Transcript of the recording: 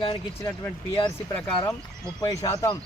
ఇచ్చినటువంటి పిఆర్సీ ప్రకారం 30%